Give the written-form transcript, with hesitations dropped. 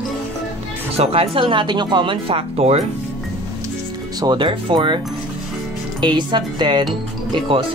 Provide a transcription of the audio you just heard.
So, cancel natin yung common factor. So, therefore, a sub 10 equals